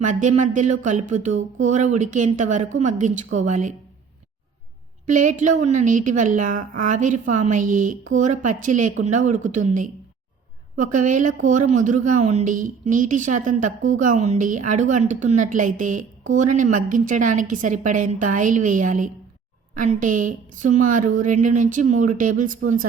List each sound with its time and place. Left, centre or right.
0.0 s a woman's voice: right
5.0 s a woman's voice: right